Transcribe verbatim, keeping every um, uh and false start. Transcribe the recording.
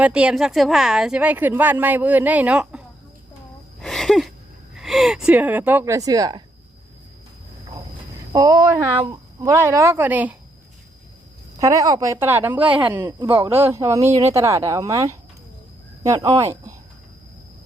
มาเตรียมซักเสื้อผ้าสิไว้ขึ้นบ้านใหม่มื้ออื่นได้เนาะ เสือกระตกเลยเสือ โอ้ยหาบ่ได้แล้วก็นี่ ถ้าได้ออกไปตลาดน้ำเบื้อยหันบอกเด้อถ้าว่ามีอยู่ในตลาดอะเอามา ยอดอ้อย